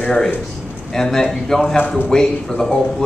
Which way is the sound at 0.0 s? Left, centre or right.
Centre.